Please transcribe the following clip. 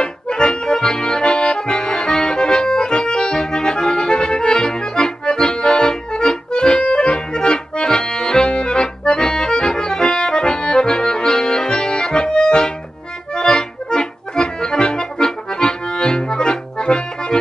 (no speech)